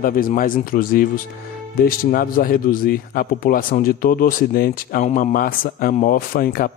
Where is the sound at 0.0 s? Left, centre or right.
Left.